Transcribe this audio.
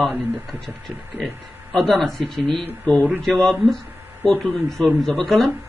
Halinde kaçakçılık. Evet. Adana seçeneği doğru cevabımız. 30. Sorumuza bakalım.